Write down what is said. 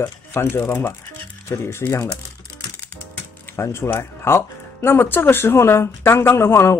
翻折方法，这里也是一样的，翻出来。好，那么这个时候呢，刚刚的话呢，